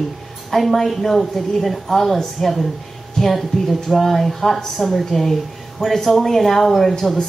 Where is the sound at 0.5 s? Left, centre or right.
Centre.